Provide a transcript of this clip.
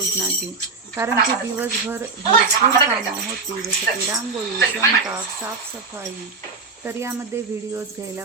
पूजनाची, कारण की दिवसभर भरपूर कामं होती, जसं की रांगोळी, स्वयंपाक, साफसफाई. तर यामध्ये व्हिडिओज घ्यायला.